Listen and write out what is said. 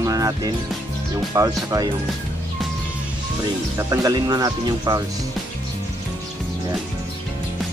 Muna natin yung pulse saka yung spring. Tatanggalin muna natin yung pulse. Ayan.